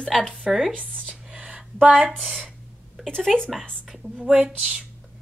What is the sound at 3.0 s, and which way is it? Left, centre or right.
Speech, centre.